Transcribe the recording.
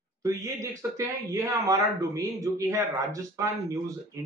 तो ये देख सकते हैं, ये है हमारा डोमेन जो कि है राजस्थान न्यूज।